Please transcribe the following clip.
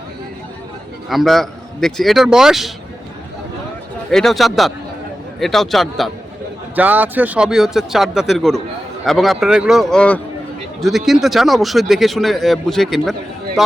আমরা দেখছি এটার বয়স, এটাও চার দাঁত, এটাও চার দাঁত। যা আছে সবই হচ্ছে চার দাঁতের গরু। এবং আপনারা এগুলো যদি কিনতে চান অবশ্যই দেখে শুনে বুঝে কিনবেন। তো।